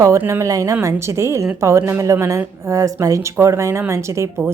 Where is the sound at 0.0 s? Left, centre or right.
Right.